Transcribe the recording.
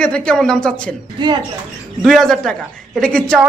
ক্ষেত্রে কেমন দাম চাচ্ছেন? 2000। 2000 টাকা। এটা কি চাওয়া?